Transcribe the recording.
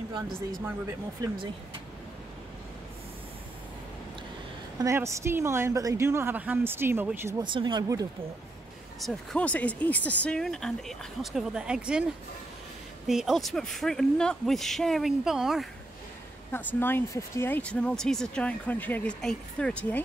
Brand as these, mine were a bit more flimsy. And they have a steam iron, but they do not have a hand steamer, which is something I would have bought. So of course it is Easter soon, and Costco got their eggs in. The ultimate fruit and nut with sharing bar, that's 9.58, and the Maltesers giant crunchy egg is 8.38.